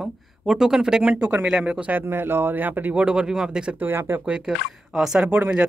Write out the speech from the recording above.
वो token fragment token मिला है मेरे को शायद मैं। और यहाँ पे रिवॉर्ड ओवर भी आप देख सकते हो, यहाँ पे आपको एक सर्फ बोर्ड मिल जाता।